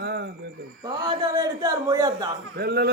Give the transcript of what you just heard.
బాగా పెడతారు మొయ్యద్దా. పిల్లలు.